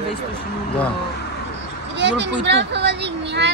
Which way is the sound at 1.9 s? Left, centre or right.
Right.